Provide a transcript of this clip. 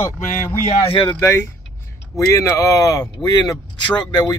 Man, we out here today. We in the truck that we